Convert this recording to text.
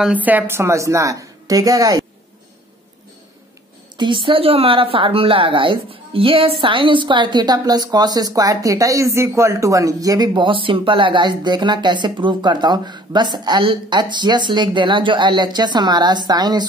Concept समझना है, ठीक है गाइस। तीसरा जो हमारा फार्मूला है गाइस ये है sine square theta plus cos square theta is equal to 1। ये भी बहुत सिंपल है गाइस, देखना कैसे प्रूव करता हूँ। बस LHS लिख देना, जो LHS हमारा साइन।